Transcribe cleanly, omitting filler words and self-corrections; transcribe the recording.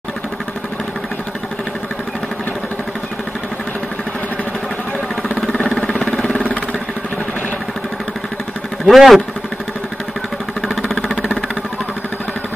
Yes.